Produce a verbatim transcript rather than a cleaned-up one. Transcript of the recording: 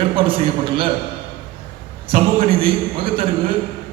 ஏற்பாடு செய்யப்பட்டுள்ள சமூக நீதி, பகுத்தறிவு.